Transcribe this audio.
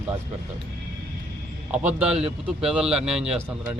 దాచిపెడతాడు. అబద్ధాలు చెబుతూ పేదల్ని అన్యాయం చేస్తున్నారని.